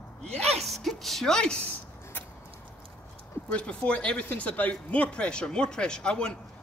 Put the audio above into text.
Yes, good choice. Whereas before, everything's about more pressure, more pressure. I want